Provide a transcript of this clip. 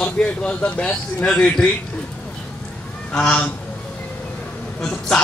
It was the best inner retreat. मतलब।